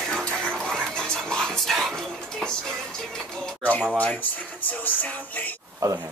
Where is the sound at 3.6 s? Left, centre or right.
Left.